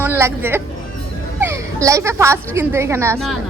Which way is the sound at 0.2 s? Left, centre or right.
Centre.